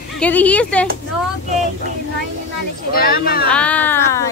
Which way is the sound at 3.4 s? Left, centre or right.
Centre.